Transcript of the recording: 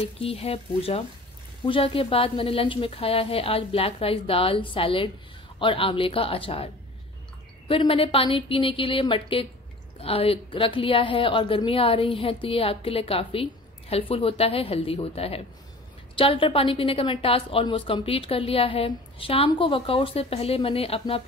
की है पूजा। पूजा के बाद मैंने लंच में खाया है आज ब्लैक राइस, दाल, सैलेड और आंवले का अचार। फिर मैंने पानी पीने के लिए मटके रख लिया है और गर्मियाँ आ रही हैं तो ये आपके लिए काफ़ी हेल्पफुल होता है, हेल्दी होता है। 4 लीटर पानी पीने का मैंने task almost complete कर लिया है। शाम को वर्कआउट से पहले मैंने अपना